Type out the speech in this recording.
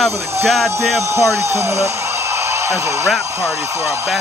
Having a goddamn party coming up as a wrap party for our